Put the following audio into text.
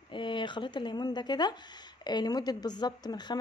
خليط الليمون ده كده لمدة بالظبط من 5.